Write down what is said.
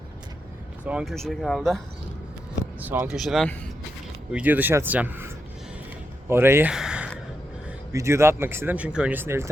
Son köşe kaldı. Son köşeden video dışı atacağım. Orayı videoda atmak istedim çünkü öncesinde 50.